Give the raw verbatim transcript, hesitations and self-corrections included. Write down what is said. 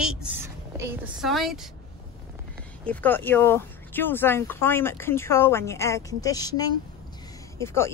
Seats either side. You've got your dual zone climate control and your air conditioning. You've got